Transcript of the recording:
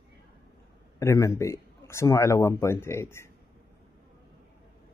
ريمنبي، اقسموه على 1.8.